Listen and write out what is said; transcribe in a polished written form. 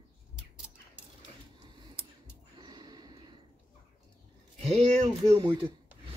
Heel veel moeite.